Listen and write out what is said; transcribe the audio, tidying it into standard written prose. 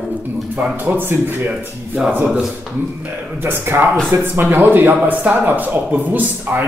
Und waren trotzdem kreativ. Ja, also das Chaos setzt man ja heute ja bei Startups auch bewusst ein.